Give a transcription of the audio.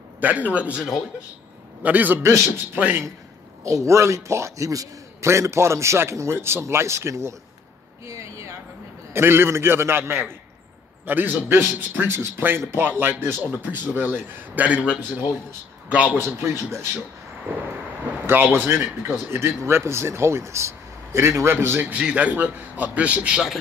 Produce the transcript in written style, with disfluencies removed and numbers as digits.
That didn't represent holiness. Now, these are bishops playing a worldly part. He was playing the part of shacking with some light-skinned woman. Yeah, I remember that. And they living together, not married. Now, these are bishops, preachers playing the part like this on the Preachers of LA. That didn't represent holiness. God wasn't pleased with that show. God wasn't in it because it didn't represent holiness. It didn't represent Jesus. That didn't a bishop shacking.